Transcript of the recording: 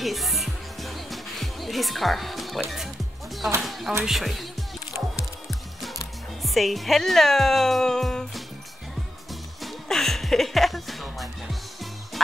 His car. Wait. Oh, I will show you. Say hello. Stole my camera.